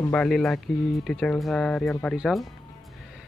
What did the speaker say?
Kembali lagi di channel saya, Rian Farizal.